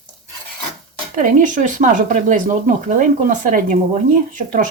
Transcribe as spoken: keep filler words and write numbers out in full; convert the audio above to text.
Перемішую, смажу приблизно одну хвилинку на середньому вогні, щоб трошки